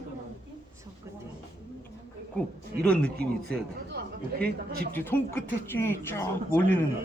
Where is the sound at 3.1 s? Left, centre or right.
Right.